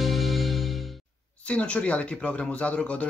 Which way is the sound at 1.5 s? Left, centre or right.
Left.